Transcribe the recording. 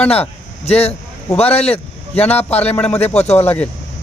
जे उभा राहिलेत यांना पार्लमेंटमध्ये पोहोचवावं लागेल.